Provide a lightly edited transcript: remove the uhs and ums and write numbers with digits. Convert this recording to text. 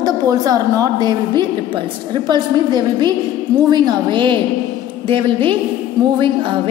The poles are not, they will be repulsed. Repulsed means they will be moving away. They will be moving away.